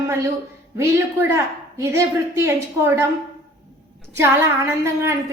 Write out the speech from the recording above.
వీళ్ళు కూడా ఇదే వృత్తి ఎంచుకోవడం చాలా ఆనందంగా.